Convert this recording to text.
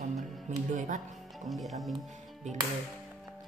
Mình lười bắt, có nghĩa là mình bị lười.